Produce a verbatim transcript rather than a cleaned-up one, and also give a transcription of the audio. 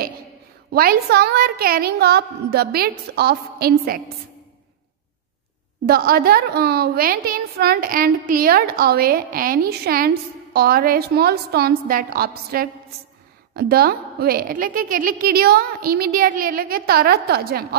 While some were carrying up the bits of insects, the other uh, went in front and cleared away any sands or a small stones that obstructs the way. એટલે કે કેટલીક કીડીઓ immediately એટલે કે તરત જ એમ.